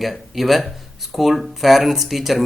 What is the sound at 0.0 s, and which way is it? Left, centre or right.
Speech, centre.